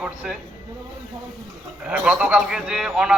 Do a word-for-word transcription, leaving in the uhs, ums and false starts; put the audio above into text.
করছে। গতকালকে যে অনা।